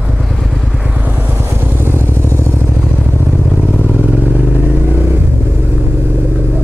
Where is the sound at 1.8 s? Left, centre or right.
Right.